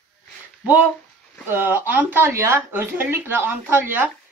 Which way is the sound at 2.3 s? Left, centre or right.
Right.